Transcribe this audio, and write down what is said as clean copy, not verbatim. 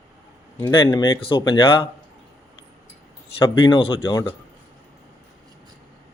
99150 26964۔